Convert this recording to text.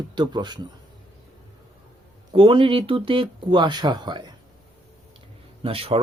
প্রশ্ন, কোন ঋতুতে কুয়াশা হয়? না।